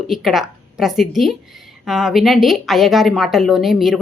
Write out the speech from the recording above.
ఇక్కడ ప్రసిద్ధి. వినండి అయ్యగారి మాటల్లోనే మీరు.